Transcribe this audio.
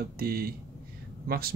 The max.